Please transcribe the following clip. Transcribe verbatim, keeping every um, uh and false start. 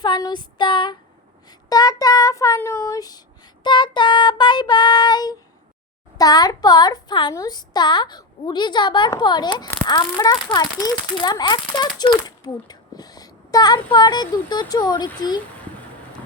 ফানুস্তা, tata ফানুস, tata, bye bye. তারপর ফানুসটা উড়ে যাবার পরে আমরা ফাটিয়েছিলাম একটা চুটপুট, তারপরে দুটো চরকি।